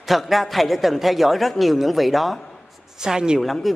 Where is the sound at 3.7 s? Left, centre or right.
Centre.